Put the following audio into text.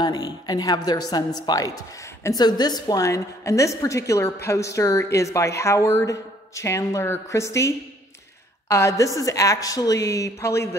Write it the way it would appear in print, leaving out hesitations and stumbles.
Money and have their sons fight. And so this one, and this particular poster is by Howard Chandler Christy. This is actually probably the